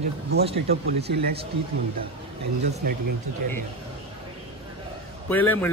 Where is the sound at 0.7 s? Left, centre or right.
Right.